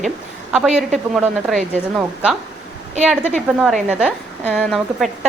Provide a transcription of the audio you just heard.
അപ്പോൾ ഈ ഒരു ടിപ്പും കൂടെ ഒന്ന് ട്രൈ ചെയ്ത് നോക്കാം. ഇനി അടുത്ത ടിപ്പെന്ന് പറയുന്നത് നമുക്ക് പെട്ടെന്ന്